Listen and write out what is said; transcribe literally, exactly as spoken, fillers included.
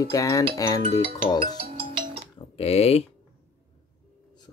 You can end the calls. Okay.